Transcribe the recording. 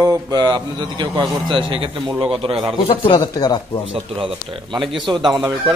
আপনি যদি কেউ ক্রয় করতে চায় সেক্ষেত্রে মূল্য কত টাকা ধার্য? 75,000 টাকা রাখবো আমি। 75,000 টাকা, মানে কিছু দামাদামি করে।